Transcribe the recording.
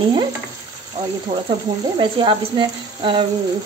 है और ये थोड़ा सा भून लें। वैसे आप इसमें।